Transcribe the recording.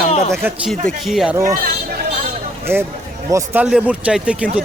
আমরা দেখাচ্ছি, দেখি আরো বস্তার লেবুর চাইতে কিন্তু।